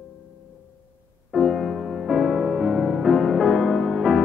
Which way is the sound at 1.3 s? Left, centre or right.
Centre.